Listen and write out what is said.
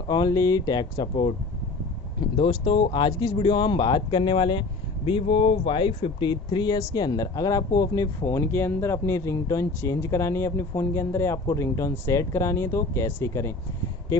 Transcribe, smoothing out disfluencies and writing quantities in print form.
Only tech support. दोस्तों आज की इस वीडियो में हम बात करने वाले हैं Vivo Y53s के अंदर अगर आपको अपने फ़ोन के अंदर अपनी रिंगटोन चेंज करानी है, अपने फ़ोन के अंदर या आपको रिंगटोन सेट करानी है तो कैसे करें। कई